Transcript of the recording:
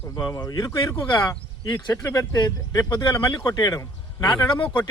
ఇరుకు ఇరుకుగా ఈ చెట్లు పెడితే రేపు పొద్దుగాల మళ్ళీ కొట్టేయడం, నాటడము.